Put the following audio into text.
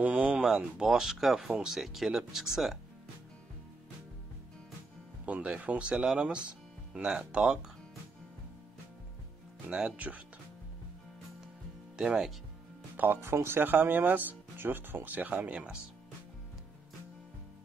Umuman boshqa funksiya kelib chiqsa, bunday funksiyalarimiz na toq, na juft. Demak, toq funksiya ham emas, juft funksiya ham emas.